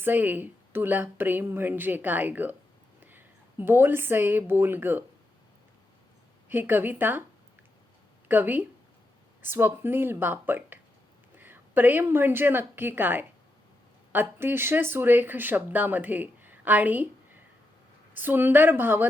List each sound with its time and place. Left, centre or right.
0.0 s a woman's voice: right
6.5 s a woman's voice: right
8.3 s a woman's voice: right